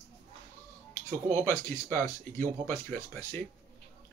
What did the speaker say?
Si on ne comprend pas ce qui se passe et qu'on ne comprend pas ce qui va se passer,